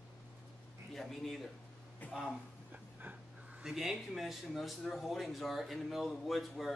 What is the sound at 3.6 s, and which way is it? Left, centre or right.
Speech, centre.